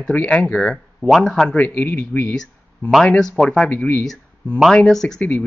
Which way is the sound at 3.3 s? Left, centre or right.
Centre.